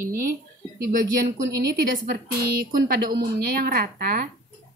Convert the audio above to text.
Ini di bagian kun ini tidak seperti kun pada umumnya yang rata.